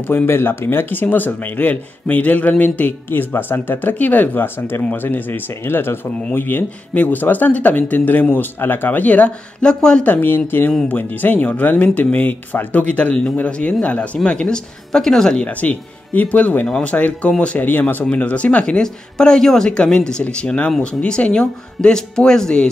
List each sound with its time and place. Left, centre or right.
0.0 s speech: left
3.1 s speech: left
9.7 s speech: centre
10.0 s speech: left; by 15.4 s centre
15.4 s speech: left
16.6 s speech: centre